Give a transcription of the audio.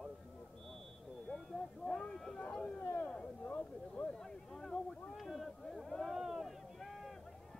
What was that? Terry, get out of there! You're open. I know what you said.